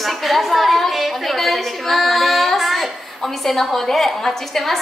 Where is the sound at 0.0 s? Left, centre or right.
Centre.